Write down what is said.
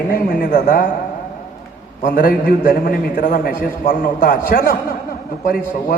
नाही म्हणे दादा, 15-20 दिवस झाले म्हणे मित्राचा मेसेज कॉल नव्हता. अचानक दुपारी सव्वा